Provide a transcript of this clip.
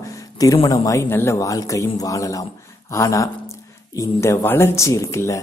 திருமணமாய் நல்ல வாழ்க்கையும் வாழலாம். ஆனால் இந்த வளர்ச்சி இருக்குல்ல.